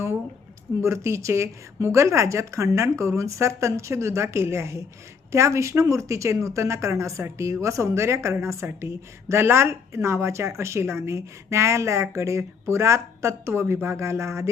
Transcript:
मूर्तीचे मुघल राज्यात खंडन करून सरतनजुदा केले आहे. त्या विष्णुमूर्तीचे नूतनीकरणासाठी व सौंदर्यीकरणासाठी दलाल नावाच्या अशिलाने न्यायालयाकडे पुरातत्व विभागाला.